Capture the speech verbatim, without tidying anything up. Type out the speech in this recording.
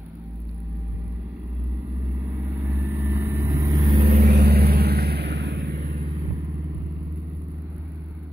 (no speech)